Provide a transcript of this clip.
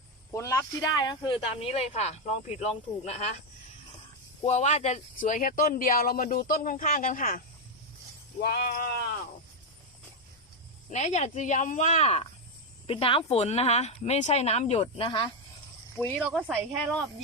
ผลลัพธ์ที่ได้ก็คือตามนี้เลยค่ะ ลองผิดลองถูกนะคะ กลัวว่าจะสวยแค่ต้นเดียวเรามาดูต้นข้างๆกันค่ะ ว้าว และอยากจะย้ำว่า เป็นน้ำฝนนะคะ ไม่ใช่น้ำหยดนะคะ ปุ๋ยเราก็ใส่แค่รอบ